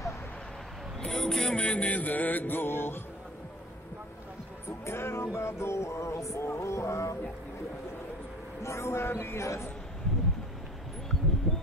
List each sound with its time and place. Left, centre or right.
1.0 s a sound: centre
1.6 s music: left
4.6 s music: left
8.6 s speech: left